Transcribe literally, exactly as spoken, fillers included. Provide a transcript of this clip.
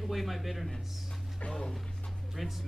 Away my bitterness. Oh, rinse.